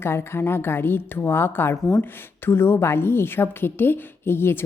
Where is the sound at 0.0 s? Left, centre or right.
Left.